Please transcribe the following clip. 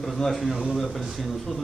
Призначення голови апеляційного суду.